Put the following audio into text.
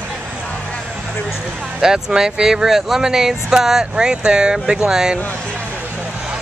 That's my favorite lemonade spot right there, big line.